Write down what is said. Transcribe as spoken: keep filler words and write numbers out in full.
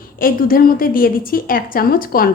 এই দুধের মধ্যে দিয়ে দিচ্ছি এক চামচ কর্ন।